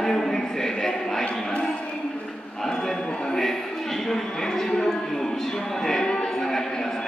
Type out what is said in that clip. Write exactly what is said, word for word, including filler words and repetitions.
両編成で参ります。安全のため、黄色い点字ブロックの後ろまでお下がりください。